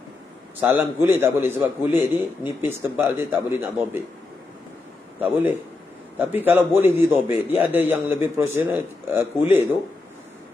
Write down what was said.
Salam kulit tak boleh sebab kulit ni nipis tebal, dia tak boleh nak dobek. Tak boleh. Tapi kalau boleh didobek, dia ada yang lebih profesional kulit tu.